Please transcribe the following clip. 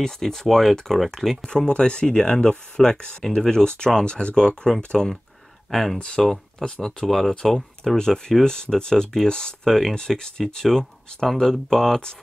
Least it's wired correctly. From what I see, the end of flex individual strands has got a crimped on end, so that's not too bad at all. There is a fuse that says BS1362 standard, but